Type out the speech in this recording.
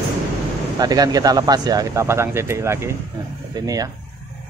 Tadi kan kita lepas ya, kita pasang CDI lagi. Nah, seperti ini ya.